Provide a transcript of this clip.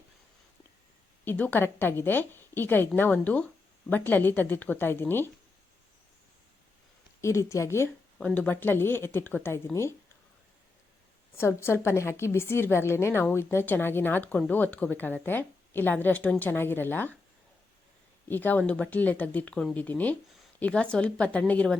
ಇದು ಕರೆಕ್ಟಾಗಿದೆ. ಈಗ ಇದನ್ನ ಒಂದು ಬಟ್ಲಲ್ಲಿ ತೆಗೆದಿಟ್ಕೋತಾ ಇದ್ದೀನಿ. ಈ ರೀತಿಯಾಗಿ ಒಂದು ಬಟ್ಲಲ್ಲಿ ಎತ್ತಿಟ್ಕೋತಾ ಇದ್ದೀನಿ. ಸ್ವಲ್ಪ ಸ್ವಲ್ಪನೇ ಹಾಕಿ ಬಿಸಿ ಇರುವಾಗಲೇ ನಾವು ಇದನ್ನ ಚೆನ್ನಾಗಿ ನಾದ್ಕೊಂಡು ಒತ್ಕೋಬೇಕಾಗತ್ತೆ, ಇಲ್ಲಾಂದರೆ ಅಷ್ಟೊಂದು ಚೆನ್ನಾಗಿರಲ್ಲ. ಈಗ ಒಂದು ಬಟ್ಲಲ್ಲೇ ತೆಗೆದಿಟ್ಕೊಂಡಿದ್ದೀನಿ. ಈಗ ಸ್ವಲ್ಪ ತಣ್ಣಗಿರುವ.